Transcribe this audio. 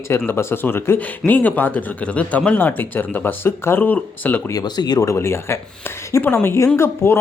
சேர்ந்த பஸ்ஸஸும் இருக்குது. நீங்கள் பார்த்துட்டு இருக்கிறது தமிழ்நாட்டை சேர்ந்த பஸ்ஸு, கரூர் செல்லக்கூடிய பஸ்ஸு ஈரோடு வழியாக. இப்போ நம்ம எங்கே போகிறோம்?